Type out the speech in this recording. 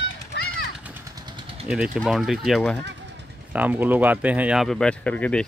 ये देखिए बाउंड्री किया हुआ है। शाम को लोग आते हैं यहाँ पे बैठ करके।